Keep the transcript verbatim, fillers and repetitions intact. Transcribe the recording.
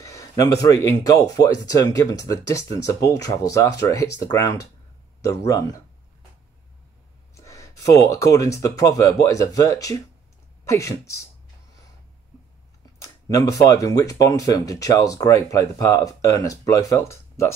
Number three, in golf, what is the term given to the distance a ball travels after it hits the ground? The run. Four, according to the proverb, what is a virtue? Patience. Number five, in which Bond film did Charles Gray play the part of Ernest Blofeld? That's